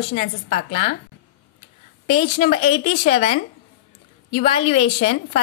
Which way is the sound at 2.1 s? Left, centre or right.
Left.